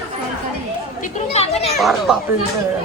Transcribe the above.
तिकडून. फार पापी.